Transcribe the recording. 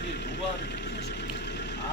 노화를 촉진시키고.